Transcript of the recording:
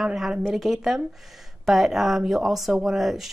And how to mitigate them. But you'll also want to